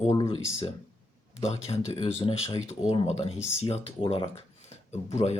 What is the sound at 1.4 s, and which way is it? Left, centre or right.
Speech, left.